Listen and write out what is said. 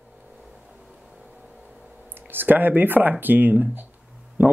Esse carro é bem fraquinho, né? Não.